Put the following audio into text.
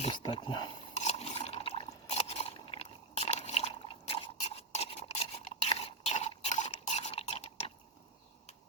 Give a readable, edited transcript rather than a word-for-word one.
Достатньо.